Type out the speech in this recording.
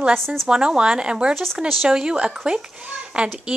Lessons 101, and we're just going to show you a quick and